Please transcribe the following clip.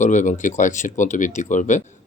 করবে এবং কি কয়েক সেট পর্যন্ত বৃদ্ধি করবে।